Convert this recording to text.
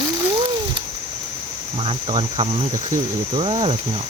หมานตอนค่ำมันก็คืออยู่ตัวละพี่น้อง